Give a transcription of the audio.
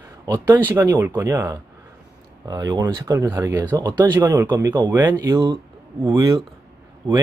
어떤 시간이 올 거냐? 아, 요거는 색깔을 좀 다르게 해서 어떤 시간이 올 겁니까? When it will.